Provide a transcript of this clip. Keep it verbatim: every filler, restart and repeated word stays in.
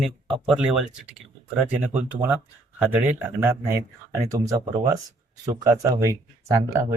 अपर लेवलचे ticket book करा, जेणेकरून तुम्हाला हादडे लागणार नाहीत आणि तुमचा प्रवास सुखाचा होईल, चांगला होईल.